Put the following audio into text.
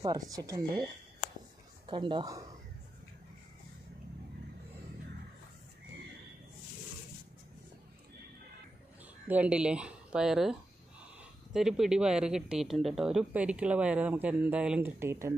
പറിച്ചിട്ടുണ്ട്. കണ്ടോ, ഇത് കണ്ടില്ലേ പയറ്? ഇതൊരു പിടി പയറ് കിട്ടിയിട്ടുണ്ട് കേട്ടോ. ഒരു ഉപ്പേരിക്കുള്ള പയറ് നമുക്ക് എന്തായാലും കിട്ടിയിട്ടുണ്ട്.